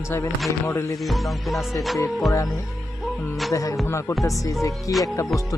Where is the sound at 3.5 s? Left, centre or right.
Left.